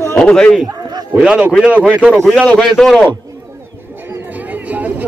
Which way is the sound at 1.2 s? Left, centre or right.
Centre.